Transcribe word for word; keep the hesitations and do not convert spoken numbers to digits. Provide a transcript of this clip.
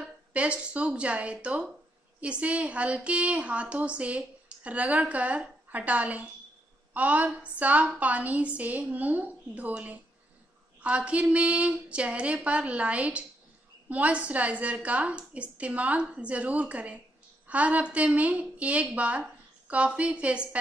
Paste सूख जाए तो इसे हल्के हाथों से रगड़ कर हटा लें और साफ पानी से मुंह धो लें। आखिर में चेहरे पर लाइट मॉइस्चराइज़र का इस्तेमाल ज़रूर करें। हर हफ्ते में एक बार coffee face pack.